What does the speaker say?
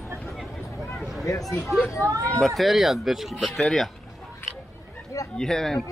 Baterija, dečki, baterija. Jebem.